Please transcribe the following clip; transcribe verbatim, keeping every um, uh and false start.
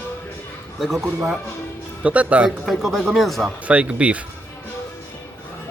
Tego kurwa Koteta. fake, fejkowego mięsa. Fake beef.